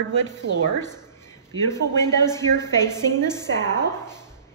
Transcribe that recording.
Hardwood floors. Beautiful windows here facing the south.